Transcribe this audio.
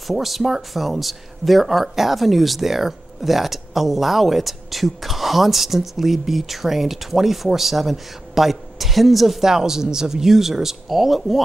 For smartphones, there are avenues there that allow it to constantly be trained 24/7 by tens of thousands of users all at